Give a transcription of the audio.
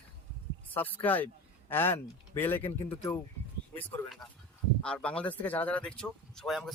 Subscribe and bell icon কিন্তু কেউ miss করবেন না। আর বাংলাদেশ থেকে যারা যারা দেখছো সবাই আমাকে।